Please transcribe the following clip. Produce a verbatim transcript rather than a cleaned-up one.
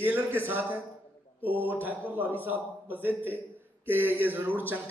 Jailer के साथ है। तो ठाकुर लाहौरी साहब बज़िद थे कि ये ज़रूर चंग।